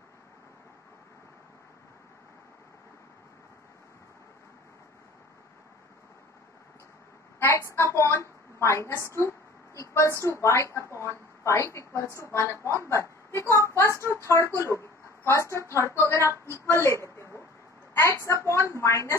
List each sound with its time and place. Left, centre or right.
7.3 s a woman's voice: left
16.7 s a sound: left
18.2 s a woman's voice: left